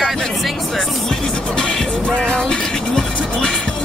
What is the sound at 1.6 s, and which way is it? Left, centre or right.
Music, centre.